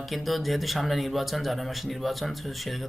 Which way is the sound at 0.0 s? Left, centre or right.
Centre.